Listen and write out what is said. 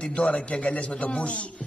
Την τώρα και αγκαλιές με τον Μπούς.